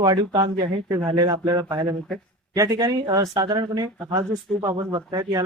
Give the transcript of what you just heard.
वाढीव काम जे आहे ते झालेलं आपल्याला पाहायला मिळतंय. या ठिकाणी साधारणपणे हा जो स्तूप आपण बघतायत याला.